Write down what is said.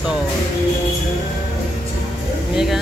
Tuh. Ini kan.